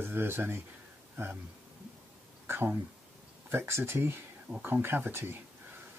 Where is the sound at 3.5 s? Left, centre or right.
Right.